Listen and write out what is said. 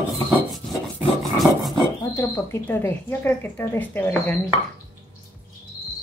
Otro poquito de, yo creo que todo este oreganito.